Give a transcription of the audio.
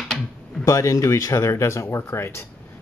butt into each other, it doesn't work right.